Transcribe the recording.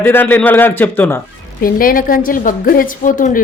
ప్రతి దాంట్లో ఇన్వాల్వ్ కాక చెప్తున్నా. పెళ్ళైన కంచెలు బగ్గ రెచ్చిపోతుండు.